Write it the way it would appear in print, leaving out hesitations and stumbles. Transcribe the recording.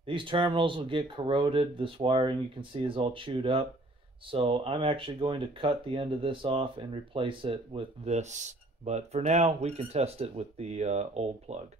These terminals will get corroded. This wiring you can see is all chewed up. So I'm actually going to cut the end of this off and replace it with this. But for now, we can test it with the old plug.